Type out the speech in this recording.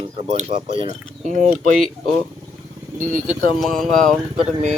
Trabaho ni Papa yana. Maupay, oh. Didi kita mangangaon pirmi.